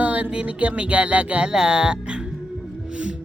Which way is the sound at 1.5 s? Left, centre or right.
Centre.